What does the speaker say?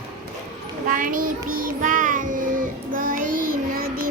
પાણી પીવા ગઈ નદી.